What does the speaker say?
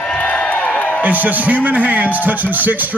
It's just human hands touching six strings.